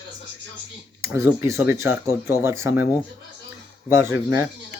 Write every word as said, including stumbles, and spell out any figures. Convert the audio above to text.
Zupki sobie trzeba gotować samemu. Warzywne.